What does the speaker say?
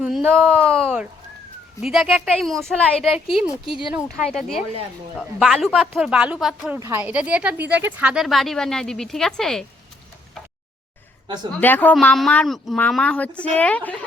সুন্দর। দিদাকে একটা এই মশলা, এটা কি কি যেন উঠায় এটা দিয়ে, বালু পাথর, বালু পাথর উঠায় এটা দিয়ে একটা দিদাকে ছাদের বাড়ি বানিয়ে দিবি, ঠিক আছে? দেখো মামার মামা হচ্ছে।